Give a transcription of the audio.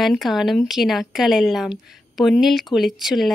ഞാൻ കാണും കിനാക്കളെല്ലാം പൊന്നിൽ കുളിച്ചുള്ള.